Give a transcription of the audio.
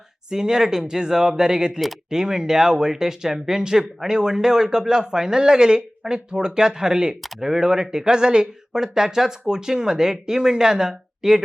Senior टीमची जबाबदारी घेतली. Team India world taste championship आणि one day world कपला फायनलला गेली आणि थोडक्यात हरली. द्रविडवर टीका झाली, पण त्याच्याच कोचिंगमध्ये टीम इंडियानं टी.